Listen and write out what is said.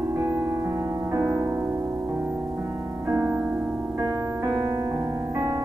(no speech)